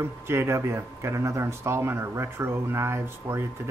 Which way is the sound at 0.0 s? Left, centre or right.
Right.